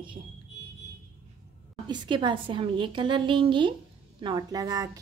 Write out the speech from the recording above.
देखिए इसके बाद से हम ये कलर लेंगे, नॉट लगा के।